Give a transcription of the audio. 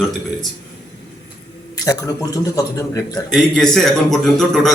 ধরতে পেরেছি। এখনো পর্যন্ত কতজন গ্রেপ্তার? এই কেসে এখন পর্যন্ত টোটাল